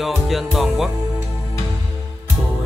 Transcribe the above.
Trên toàn quốc.